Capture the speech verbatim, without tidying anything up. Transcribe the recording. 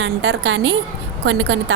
అంటారు, కానీ కొన్ని కొన్ని.